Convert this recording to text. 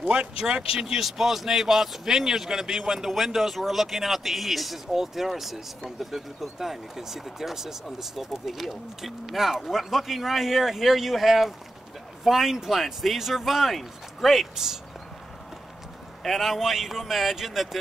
What direction do you suppose Naboth's vineyard is going to be when the windows were looking out the east? This is all terraces from the biblical time. You can see the terraces on the slope of the hill. Now, looking right here, here you have vine plants. These are vines, grapes. And I want you to imagine that